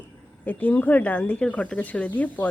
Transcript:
এই 3 ঘরের ডান দিকের ঘরটাকে ছেড়ে দিয়ে পর।